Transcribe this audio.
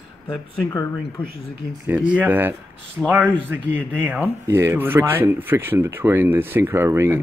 The synchro ring pushes against the gear, that slows the gear down. Yeah, friction between the synchro ring.